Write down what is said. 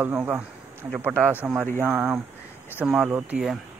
का जो पटास हमारी यहाँ आम इस्तेमाल होती है।